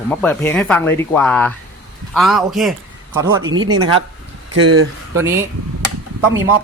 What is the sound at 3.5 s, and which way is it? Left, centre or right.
Speech, right.